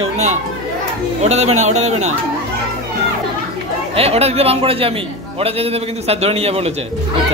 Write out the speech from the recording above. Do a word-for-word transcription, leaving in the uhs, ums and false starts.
না, ওটা দেবে না, ওটা দেবে না। এ ওটা দিতে বাম করেছি আমি, ওটা যেতে দেবে কিন্তু স্যার ধরে নিয়ে বলেছে।